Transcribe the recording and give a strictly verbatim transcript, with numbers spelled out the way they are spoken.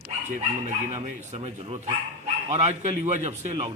चेत नगीना में इस समय जरूरत है। और आजकल युवा जब से लॉकडाउन।